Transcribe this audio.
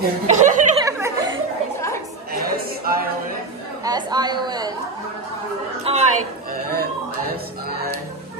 S-I-O-N. S-I-O-N. I. S-I.